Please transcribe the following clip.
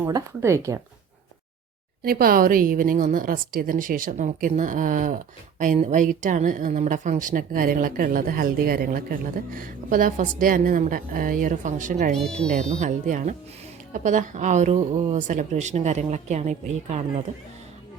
കൂടെ ഫുഡ് കഴിക്കുകയാണ്. ഇനിയിപ്പോൾ ആ ഒരു ഈവനിങ് ഒന്ന് റെസ്റ്റ് ചെയ്തതിന് ശേഷം നമുക്കിന്ന് വൈകിട്ടാണ് നമ്മുടെ ഫംഗ്ഷനൊക്കെ കാര്യങ്ങളൊക്കെ ഉള്ളത്, ഹൽദി കാര്യങ്ങളൊക്കെ ഉള്ളത്. അപ്പോൾ അതാ ഫസ്റ്റ് ഡേ തന്നെ നമ്മുടെ ഈ ഒരു ഫംഗ്ഷൻ കഴിഞ്ഞിട്ടുണ്ടായിരുന്നു, ഹൽദിയാണ്. അപ്പോൾ അതാ ആ ഒരു സെലിബ്രേഷനും കാര്യങ്ങളൊക്കെയാണ് ഇപ്പോൾ ഈ കാണുന്നത്.